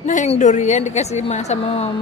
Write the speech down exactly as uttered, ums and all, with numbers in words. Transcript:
Nah, yang durian dikasih sama mama.